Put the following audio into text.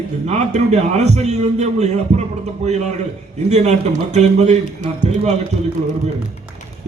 நாட்டினுடைய அரசியலிலிருந்தே உங்களை அப்புறப்படுத்தப் போகிறார்கள் இந்திய நாட்டு மக்கள் என்பதை நான் தெளிவாக சொல்லிக்கொள்ள விரும்புகிறேன்.